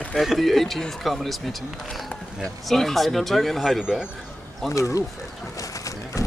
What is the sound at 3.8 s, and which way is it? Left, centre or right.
Speech, centre.